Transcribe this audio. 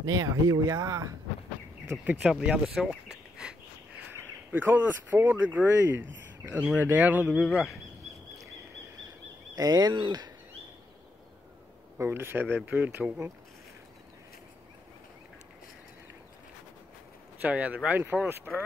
Now here we are to pick up the other side. Because it's 4 degrees and we're down on the river, and well, we just have that bird talking. So yeah, the rainforest bird.